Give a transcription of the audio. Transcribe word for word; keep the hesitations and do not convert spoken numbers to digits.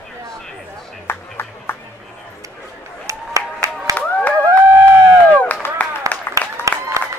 Science and Chemical Engineering.